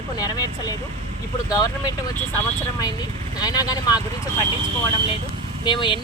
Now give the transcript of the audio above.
నెరవేర్చలేదు. ఇప్పుడు గవర్నమెంట్ వచ్చి సంవత్సరం అయింది, అయినా కానీ మా గురించి పట్టించుకోవడం లేదు. మేము ఎన్ని